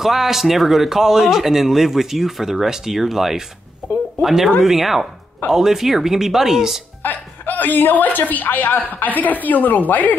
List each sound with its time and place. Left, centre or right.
0.0 s speech: centre
3.8 s a sound: centre
4.2 s speech: centre
7.0 s a woman's voice: left